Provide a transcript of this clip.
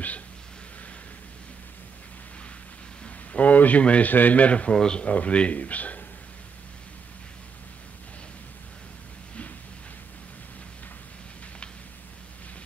Or, as you may say, metaphors of leaves.